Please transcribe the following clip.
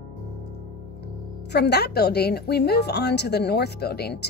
From that building, we move on to the north building to